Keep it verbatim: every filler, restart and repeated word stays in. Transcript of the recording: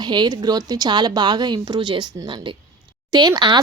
Hair గ్రోత్ని చాలా బాగా improve చేస్తుందండి. Same as.